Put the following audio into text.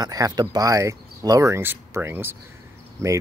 Have to buy lowering springs made.